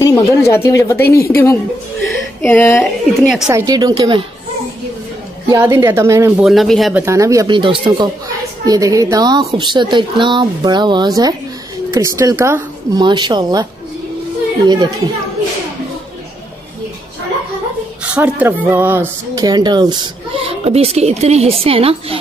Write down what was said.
इतनी मगन हो जाती है, मुझे पता ही नहीं है कि मैं इतनी एक्साइटेड हूँ कि मैं याद ही नहीं रहता। मैंने बोलना भी है, बताना भी है अपनी दोस्तों को। ये देखिए इतना खूबसूरत, इतना बड़ा वाज है क्रिस्टल का, माशाअल्लाह। ये देखें हर तरफ वाज, कैंडल्स। अभी इसके इतने हिस्से हैं ना।